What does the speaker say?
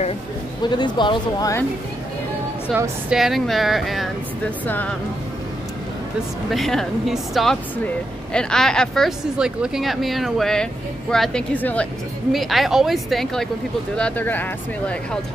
Look at these bottles of wine. So I was standing there and this man, he stops me. And I, at first, he's like looking at me in a way where I think he's gonna like me. I always think like when people do that, they're gonna ask me like how tall.